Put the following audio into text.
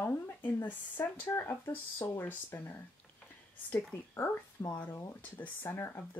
In the center of the solar spinner. Stick the Earth model to the center of the